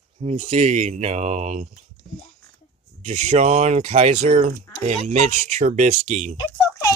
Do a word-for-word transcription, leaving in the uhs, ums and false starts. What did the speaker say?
Let me see. No. DeShone Kizer and Mitch Trubisky. It's okay.